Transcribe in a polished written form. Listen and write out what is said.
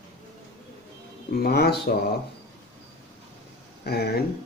Mass of an